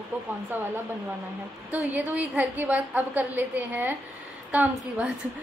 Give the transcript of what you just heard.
आपको कौन सा वाला बनवाना है। तो ये तो हुई घर की बात, अब कर लेते हैं काम की बात।